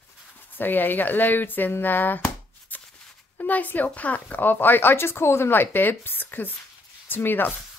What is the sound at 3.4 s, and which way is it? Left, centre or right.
Speech, left.